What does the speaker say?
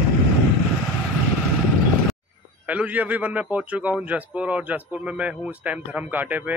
Hello जी everyone, मैं पहुंच चुका हूं जसपुर और जसपुर में मैं हूं इस टाइम धर्मकांटे पे।